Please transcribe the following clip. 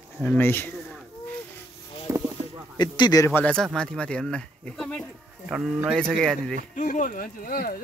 नै यति धेरै फलेको छ माथि माथि हेर्नु न, टन्नै छ क्या यहाँनिर।